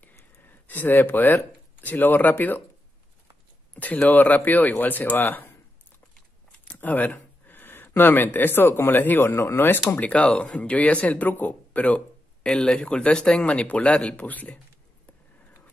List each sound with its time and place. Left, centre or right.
0.0 s speech: left
3.7 s speech: left
6.6 s speech: left
9.8 s speech: left
12.4 s speech: centre
13.5 s speech: left